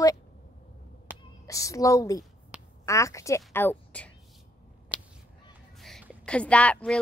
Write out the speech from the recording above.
It slowly. Act it out. Because that really